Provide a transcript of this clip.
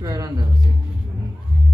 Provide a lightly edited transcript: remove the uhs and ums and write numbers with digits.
Ayran da.